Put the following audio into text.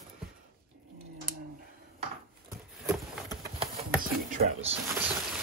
And let's see what Travis thinks.